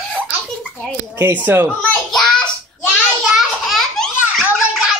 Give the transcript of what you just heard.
I can carry you. Okay, so. Oh my gosh! Yeah, yeah, heavy. Oh my gosh!